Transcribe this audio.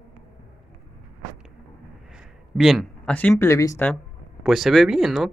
Bien, a simple vista, pues se ve bien, ¿no?